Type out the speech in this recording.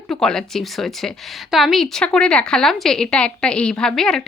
একটু কলার চিপস হয়েছে। তো আমি ইচ্ছা করে দেখালাম যে এটা একটা এইভাবে আর একটা।